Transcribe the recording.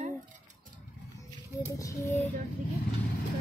ये देखिए।